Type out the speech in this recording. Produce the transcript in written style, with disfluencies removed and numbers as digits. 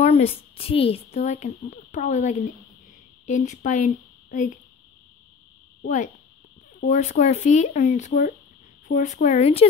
Enormous teeth. They're like probably like an inch by an, like, what, 4 square feet? I mean, 4 square inches?